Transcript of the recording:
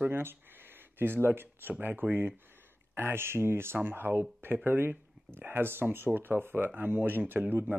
Fragrance. It is like tobacco-y, ashy, somehow peppery. It has some sort of Amouage Interlude.